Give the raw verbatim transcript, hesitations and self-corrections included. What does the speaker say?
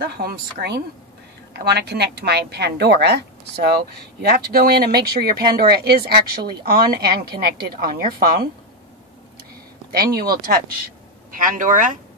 The home screen. I want to connect my Pandora. So you have to go in and make sure your Pandora is actually on and connected on your phone. Then you will touch Pandora.